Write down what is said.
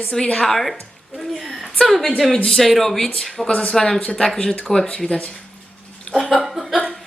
Sweetheart? Nie. Co my będziemy dzisiaj robić? Spoko, zasłaniam cię tak, że tylko łeb ci widać.